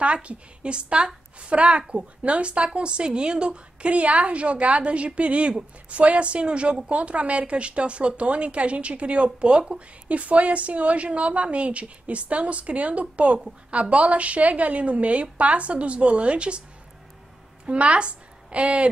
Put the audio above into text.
Ataque está fraco, não está conseguindo criar jogadas de perigo. Foi assim no jogo contra o América de Teófilo Otoni, em que a gente criou pouco, e foi assim hoje novamente. Estamos criando pouco. A bola chega ali no meio, passa dos volantes, mas